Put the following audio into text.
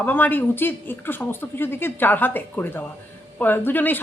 বাবা মারই উচিত একটু সমস্ত কিছু দিকে চার হাত এক করে দেওয়া। দুজনেই।